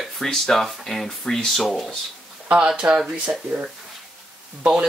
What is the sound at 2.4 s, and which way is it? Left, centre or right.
Speech, right.